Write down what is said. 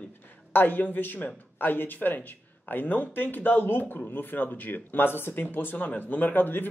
Aí é um investimento, aí é diferente. Aí não tem que dar lucro no final do dia, mas você tem posicionamento. No Mercado Livre,